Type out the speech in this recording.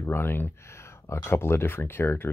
Running a couple of different characters.